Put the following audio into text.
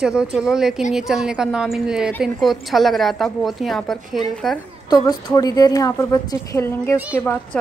चलो चलो, लेकिन ये चलने का नाम ही नहीं ले रहे थे। इनको अच्छा लग रहा था बहुत यहाँ पर खेल कर। तो बस थोड़ी देर यहाँ पर बच्चे खेलेंगे, उसके बाद।